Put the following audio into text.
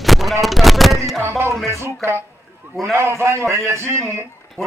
Kuna utapeli ambao umezuka unaofanywa kwenye simu.